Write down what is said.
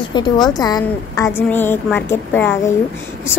World and आज मैं एक मार्केट पर आ गई हूँ।